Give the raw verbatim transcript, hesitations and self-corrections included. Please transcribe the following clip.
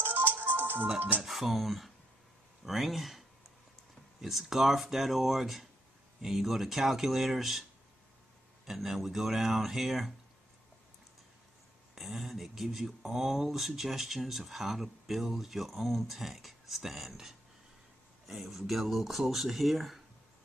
Let that phone ring. It's garf dot org, and you go to calculators, and then we go down here, and it gives you all the suggestions of how to build your own tank stand. And if we get a little closer here,